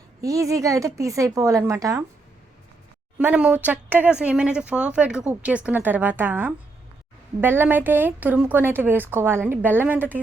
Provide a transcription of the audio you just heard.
ఈజీగా అయితే పీస్ అయిపోవాలన్నమాట. మనము చక్కగా సేమియాని అయితే పర్ఫెక్ట్గా కుక్ చేసుకున్న తర్వాత బెల్లం అయితే తురుముకొని అయితే వేసుకోవాలండి. బెల్లం ఎంత